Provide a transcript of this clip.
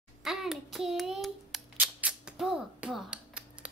I'm a kitty. Bark, bark.